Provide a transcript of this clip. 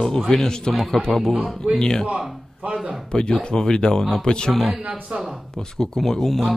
Уверен, что Махапрабху не пойдет во Вриндаван. А почему? Поскольку мой ум, он